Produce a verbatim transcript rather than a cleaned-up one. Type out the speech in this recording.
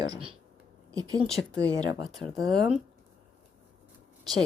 İpin çıktığı yere batırdım. Çek.